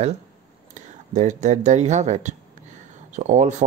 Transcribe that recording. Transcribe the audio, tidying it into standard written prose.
There you have it. So all